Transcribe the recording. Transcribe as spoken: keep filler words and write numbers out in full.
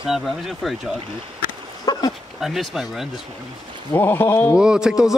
Nah, bro, I'm just going for a jog, dude. I missed my run this morning. Whoa. Whoa, take those